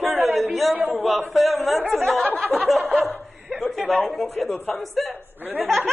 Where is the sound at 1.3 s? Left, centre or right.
Centre.